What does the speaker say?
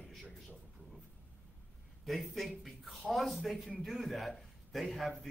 To show yourself approved. They think because they can do that, they have the